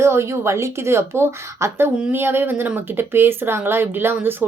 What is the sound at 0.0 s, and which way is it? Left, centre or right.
A woman's voice, right.